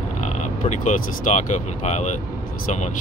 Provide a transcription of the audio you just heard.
Pretty close to stock OpenPilot, so someone